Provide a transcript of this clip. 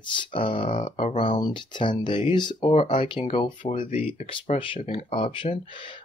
It's around 10 days, or I can go for the express shipping option,